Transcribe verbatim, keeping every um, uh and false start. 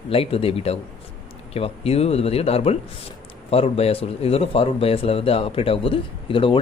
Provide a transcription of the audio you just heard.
Light வந்து emit ஆகும், ஓகேவா? இதுவே வந்து பார்த்திங்கன்னா normal forward bias. இதோட ஃபார்வர்ட் பயாஸில் வந்து ஆப்ரேட் ஆகும்போது இதோட.